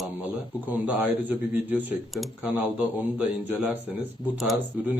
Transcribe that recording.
Bu konuda ayrıca bir video çektim. Kanalda onu da incelerseniz bu tarz ürün